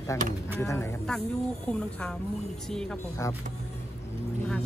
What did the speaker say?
ตั้งอยู่ทางไหนครับ ตั้งอยู่คุ้มหนองขามหมู่24ครับผม ครับ มหา